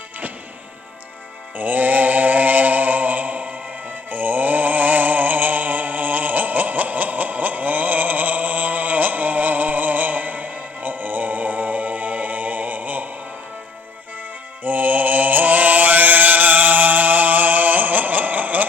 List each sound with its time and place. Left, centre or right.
1.5 s mantra: right
14.6 s mantra: right